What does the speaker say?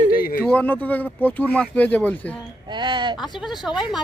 54 তো প্রচুর মাছ পেয়েছে বলছে। আশেপাশে সবাই।